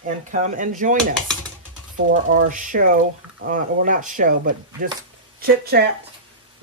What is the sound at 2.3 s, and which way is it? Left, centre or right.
Speech, right.